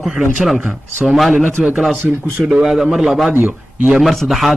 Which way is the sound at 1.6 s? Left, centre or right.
Centre.